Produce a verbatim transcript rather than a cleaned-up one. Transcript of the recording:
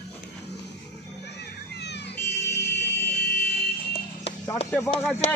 চারটে পাক আছে।